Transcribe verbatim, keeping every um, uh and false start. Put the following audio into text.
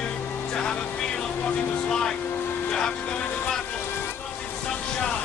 To have a feel of what it was like to have to go into battle, not in sunshine.